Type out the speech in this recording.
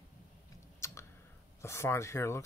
The font here looks